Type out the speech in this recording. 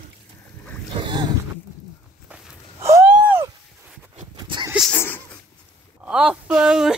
Aferin.